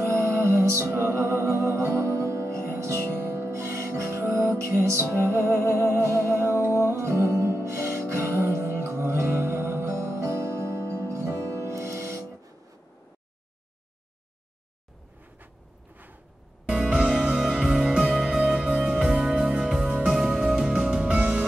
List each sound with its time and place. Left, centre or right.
0.0 s music: right
2.7 s music: right
16.6 s music: centre